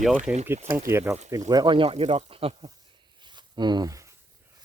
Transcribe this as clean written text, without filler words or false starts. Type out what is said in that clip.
เดี๋ยวเห็นผิดสังเกตดอก เป็นกล้วยอ้อยเนาะอยู่ดอก